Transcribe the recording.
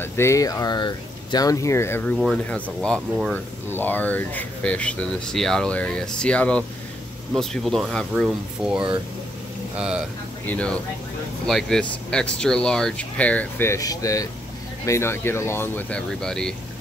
They are down here, everyone has a lot more large fish than the Seattle area. Seattle, most people don't have room for, you know, like this extra large parrotfish that may not get along with everybody.